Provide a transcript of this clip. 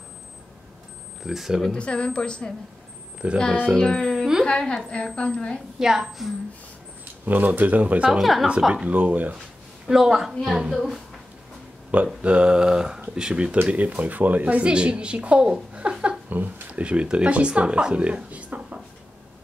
37. 37.7. 37.7. Your car has aircon, right? Yeah. No, 37.7 But okay lah, not hot. is a Bit low, yeah. Low ah. Yeah, low. But it should be 38.4 like Or is it yesterday. she cold? It should be 38.4 But she's not hot. yesterday. She's not hot.